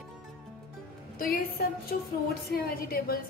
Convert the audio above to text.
तो ये सब जो फ्रूट्स हैं, वेजिटेबल्स।